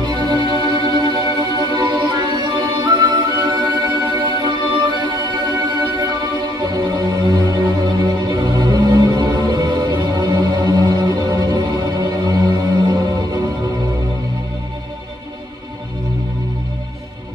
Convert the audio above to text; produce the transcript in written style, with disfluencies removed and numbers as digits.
(no speech)